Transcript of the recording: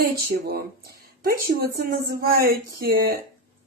Печиво. Печиво це називають.